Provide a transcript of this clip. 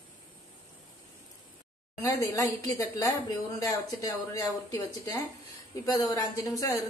இதெல்லாம் இட்லி தட்டில் இப்படி உருண்டையாக வச்சுட்டேன், உருண்டையாக உருட்டி வச்சுட்டேன். இப்போ அதை ஒரு 5 நிமிஷம்.